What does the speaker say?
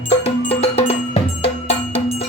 (no speech)